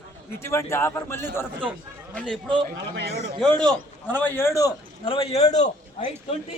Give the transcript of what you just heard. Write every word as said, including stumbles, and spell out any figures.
ఇటువంటి ఆఫర్ మళ్ళీ దొరకదు. మళ్ళీ ఇప్పుడు ఏడు నలభై ఏడు నలభై ఏడు I twenty.